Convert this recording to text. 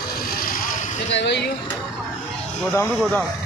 क्या भाई? गोदाम टू गोदाम।